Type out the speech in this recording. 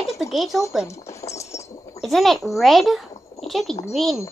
Did the gates open? Isn't it red? It should be green.